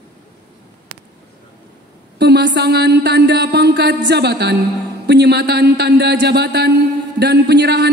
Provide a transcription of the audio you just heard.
Pemasangan tanda pangkat jabatan, penyematan tanda jabatan, dan penyerahan.